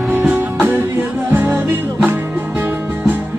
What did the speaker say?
Baby, I love you.